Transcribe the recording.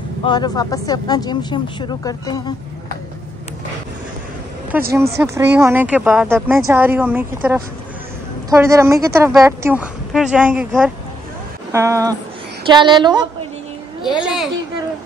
और वापस से अपना जिम शिम शुरू करते हैं। तो जिम से फ्री होने के बाद अब मैं जा रही हूँ अम्मी की तरफ, थोड़ी देर अम्मी की तरफ बैठती हूँ, फिर जाएंगे घर। हाँ क्या ले लूँ? ये ले।